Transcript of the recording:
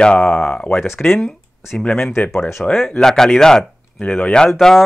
A widescreen, simplemente por eso, ¿eh? La calidad le doy alta.